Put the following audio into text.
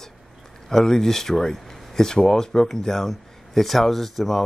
Utterly destroyed, its walls broken down, its houses demolished.